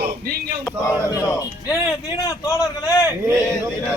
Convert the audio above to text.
நீங்கள் மே தின தோழர்களே.